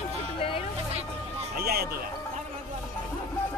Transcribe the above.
भैया ये दुर्गा।